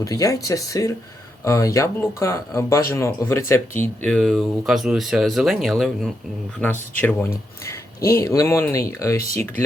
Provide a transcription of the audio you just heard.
Яйця, сир, яблука. Бажано в рецепті указуються зелені, але в нас червоні. І лимонний сік для.